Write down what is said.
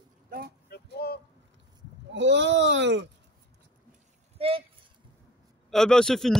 Non. Oh. Ah bah c'est fini.